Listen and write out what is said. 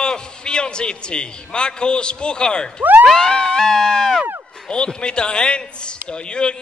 74, Markus Buchert. Und mit der 1, der Jürgen.